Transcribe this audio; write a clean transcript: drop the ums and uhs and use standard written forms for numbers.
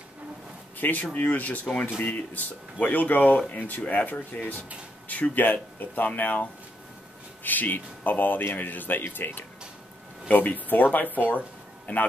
Case review is just going to be what you'll go into after a case to get the thumbnail sheet of all the images that you've taken. It'll be 4x4, and now.